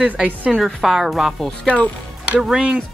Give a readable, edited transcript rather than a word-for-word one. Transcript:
This is a center fire rifle scope. The rings